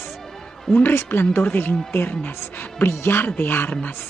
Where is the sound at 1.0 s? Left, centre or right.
Left.